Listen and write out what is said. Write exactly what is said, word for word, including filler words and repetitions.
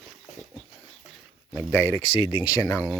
Nag-direct seeding siya ng